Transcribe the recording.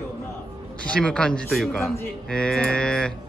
きしむ感じというか。へえ。